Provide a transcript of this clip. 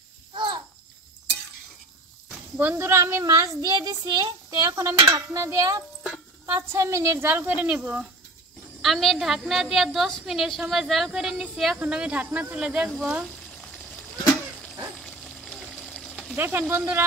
বন্ধুরা, আমি মাছ দিয়ে দিছি। তো এখন আমি ঢাকনা দিয়ে 5-6 মিনিট জাল করে নিব। আমি ঢাকনা দিয়ে 10 মিনিট সময় জাল করে নিছি। এখন আমি ঢাকনা তুলে দেখব। দেখেন বন্ধুরা,